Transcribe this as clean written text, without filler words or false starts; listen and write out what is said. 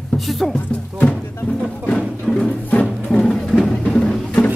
子孫。